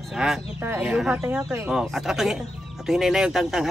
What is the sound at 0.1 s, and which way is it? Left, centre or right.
Speech, centre.